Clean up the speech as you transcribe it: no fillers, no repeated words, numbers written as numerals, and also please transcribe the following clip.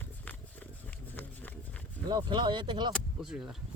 খেলাও খেলাও, এতে খেলাও। 25,000।